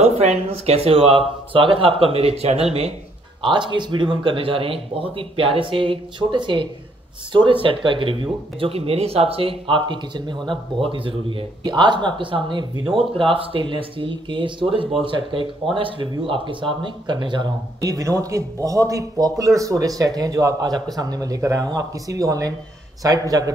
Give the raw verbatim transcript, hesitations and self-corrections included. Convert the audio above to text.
Hello friends, कैसे हो आप? स्वागत है आपका मेरे चैनल में। आज की इस वीडियो में हम करने जा रहे हैं बहुत ही प्यारे से एक छोटे से स्टोरेज सेट का एक रिव्यू, जो कि मेरे हिसाब से आपके किचन में होना बहुत ही ज़रूरी है। कि आज मैं आपके सामने विनोद craft stainless steel के storage ball set का एक ऑनेस्ट रिव्यू आपके सामने करने जा रहा हूँ। ये विनोद के बहुत ही popular storage set हैं जो आप आज आपके सामने मैं लेकर आया हूँ। आप किसी भी ऑनलाइन साइट पर जाकर।